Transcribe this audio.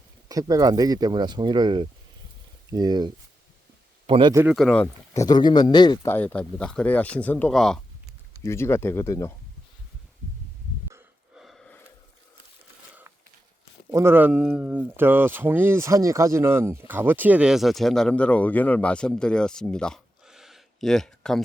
택배가 안 되기 때문에 송이를 보내드릴 거는 되도록이면 내일 따야 됩니다. 그래야 신선도가 유지가 되거든요. 오늘은 저 송이산이 가지는 값어치에 대해서 제 나름대로 의견을 말씀드렸습니다. 예, 감사합니다.